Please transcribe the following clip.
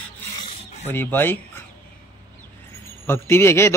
और ये बाइक भक्ति भी है क्या?